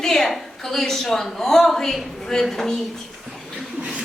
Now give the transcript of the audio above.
Йде клишоногий ведмідь.